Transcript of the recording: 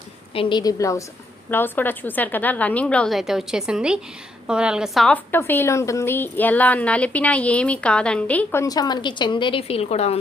And ఇది blouse. Blouse కూడా చూసారు కదా, రన్నింగ్ బ్లౌజ్ అయితే వచ్చేసింది. ఓవరాల్గా సాఫ్ట్ ఫీల్ ఉంటుంది, ఎలా నలిపినా ఏమీ కాదండి. కొంచెం మనకి చందేరి ఫీల్ కూడా ఉంది.